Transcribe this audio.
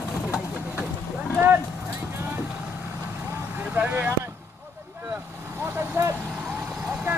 Tension.